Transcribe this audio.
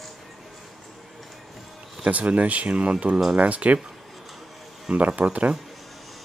Putem să vedem și în modul landscape, nu doar portrait.